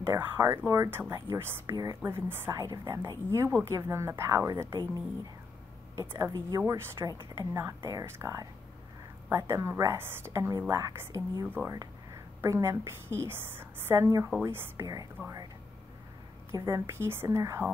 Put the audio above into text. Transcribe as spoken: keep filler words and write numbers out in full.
Their heart, Lord, to let your Spirit live inside of them, that you will give them the power that they need. It's of your strength and not theirs, God. Let them rest and relax in you, Lord. Bring them peace. Send your Holy Spirit, Lord. Give them peace in their home.